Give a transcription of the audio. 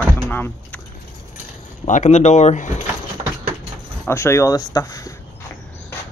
Locking the door. I'll show you all this stuff.